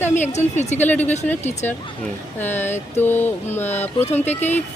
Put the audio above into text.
আমি একজন ফিজিক্যাল এডুকেশনের টিচার। তো প্রথম থেকেই।